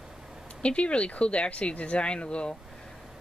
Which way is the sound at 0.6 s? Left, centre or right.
Left.